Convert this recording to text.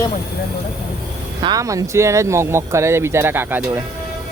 હા, મંચુરિયન જ mock mock કરે છે બિચારા કાકા જોડે.